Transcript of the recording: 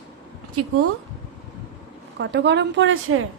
চিকু, কত গরম পড়েছে।